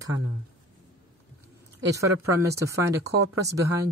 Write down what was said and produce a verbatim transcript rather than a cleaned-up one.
Kano. It further promised to find the culprits behind.